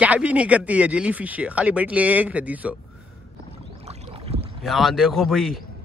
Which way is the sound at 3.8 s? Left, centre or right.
Centre.